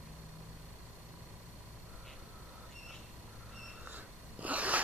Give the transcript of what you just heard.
(no speech)